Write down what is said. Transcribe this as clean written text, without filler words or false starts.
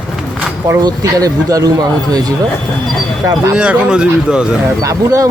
পরবর্তীকালে বুদারু মাহুত হয়েছিল। তা তিনি এখনো জীবিত আছেন। বাবুরাম।